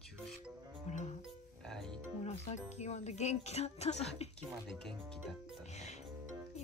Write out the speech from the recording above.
ほら。はい。ほら、さっきまで元気だったのに。さっきまで元気だったね。